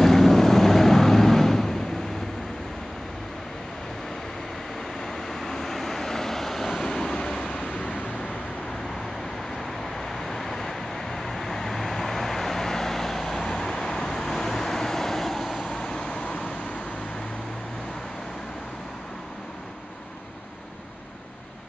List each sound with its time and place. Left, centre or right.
0.0 s vehicle: centre
5.0 s vehicle: centre; by 8.0 s left
9.9 s vehicle: centre
15.7 s vehicle: centre